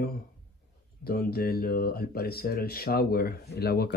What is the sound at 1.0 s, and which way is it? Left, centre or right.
Speech, left.